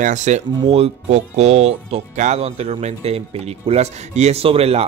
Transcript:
Hace muy poco tocado anteriormente en películas, y es sobre la